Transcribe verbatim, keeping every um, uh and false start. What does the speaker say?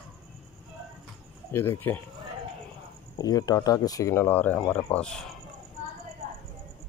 ये देखिए, ये टाटा के सिग्नल आ रहे हैं हमारे पास।